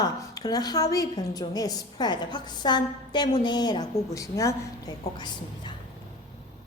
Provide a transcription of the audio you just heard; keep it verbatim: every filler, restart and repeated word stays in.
그런 하위 변종의 spread, 확산 때문에 라고 보시면 될 것 같습니다.